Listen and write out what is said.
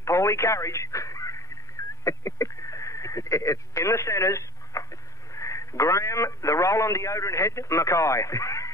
Paulie Courage. Yes. In the centres, Graham, the roll-on deodorant head, Mackay.